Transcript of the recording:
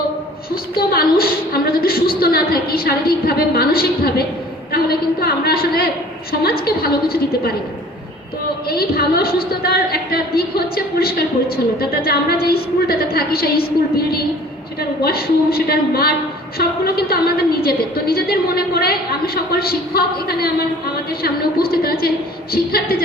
সুস্থ মানুষ, আমরা যদি সুস্থ না থাকি শারীরিকভাবে, মানসিকভাবে, তাহলে কিন্তু আমরা আসলে সমাজকে ভালো কিছু দিতে পারি না। তো এই ভালো সুস্থতার একটা দিক হচ্ছে পরিষ্কার পরিচ্ছন্নতা। তা যে আমরা যে স্কুলটাতে থাকি সেই স্কুল বিল্ডিং, সেটার ওয়াশরুম, সেটার মাঠ, সবগুলো কিন্তু আমাদের নিজেদের। তো নিজেদের মনে করে আমি সকল শিক্ষক এখানে আমাদের সামনে উপস্থিত আছেন, শিক্ষার্থী।